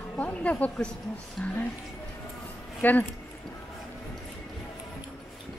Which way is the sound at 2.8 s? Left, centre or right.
Left.